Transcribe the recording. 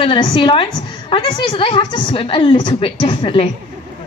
Than a sea lion's, and this means that they have to swim a little bit differently.